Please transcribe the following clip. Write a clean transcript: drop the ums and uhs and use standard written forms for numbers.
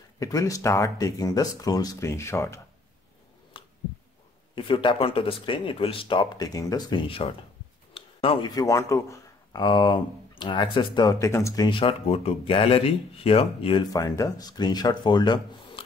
It will start taking the scroll screenshot. If you tap onto the screen, it will stop taking the screenshot. Now if you want to access the taken screenshot, go to gallery. Here you will find the screenshot folder.